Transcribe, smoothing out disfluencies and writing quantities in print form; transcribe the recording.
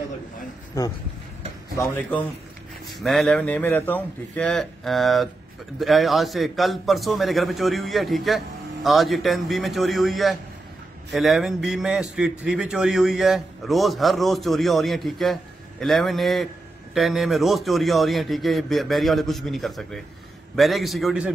हाँ। अस्सलाम वालेकुम, मैं 11A में रहता हूँ, ठीक है। आज से कल परसों मेरे घर पे चोरी हुई है, ठीक है। आज ये 10B में चोरी हुई है, 11B में स्ट्रीट 3 भी चोरी हुई है। रोज़ हर रोज़ चोरियाँ हो रही हैं, ठीक है। 11A 10A में रोज़ चोरियाँ हो रही हैं, ठीक है। ये बहरिया वाले कुछ भी नहीं कर सकते, बहरिया की सिक्योरिटी से।